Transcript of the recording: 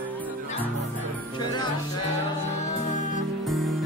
Včera šel.